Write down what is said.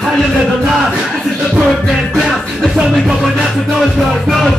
How you live a life? This is the Birdman bounce. It's only going out to those, those, those.